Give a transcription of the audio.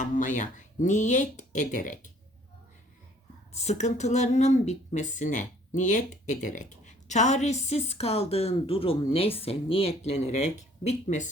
Niyet ederek, sıkıntılarının bitmesine niyet ederek, çaresiz kaldığın durum neyse niyetlenerek bitmesi.